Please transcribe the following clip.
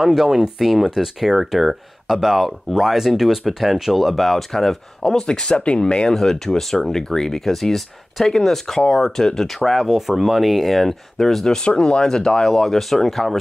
Ongoing theme with his character about rising to his potential, about kind of almost accepting manhood to a certain degree, because he's taken this car to travel for money, and there's certain lines of dialogue, there's certain